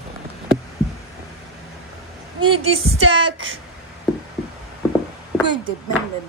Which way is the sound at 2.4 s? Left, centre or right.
Centre.